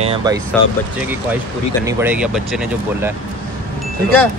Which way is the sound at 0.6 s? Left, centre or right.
Centre.